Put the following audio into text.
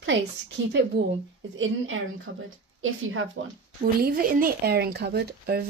Place to keep it warm is in an airing cupboard, if you have one. We'll leave it in the airing cupboard over.